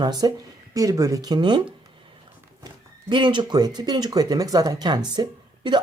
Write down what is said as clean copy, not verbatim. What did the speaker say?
Ise 1 bölü 2'nin birinci kuvveti. Birinci kuvvet demek zaten kendisi. Bir de